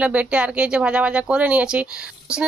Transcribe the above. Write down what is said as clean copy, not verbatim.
বেটে আর কি এই যে ভাজা ভাজা করে নিয়েছি।